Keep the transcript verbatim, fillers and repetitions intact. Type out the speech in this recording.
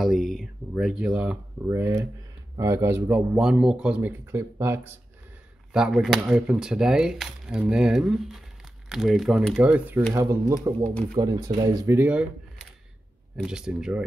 Regular, rare. All right, guys, we've got one more Cosmic Eclipse packs that we're gonna open today, and then we're gonna go through, have a look at what we've got in today's video, and just enjoy.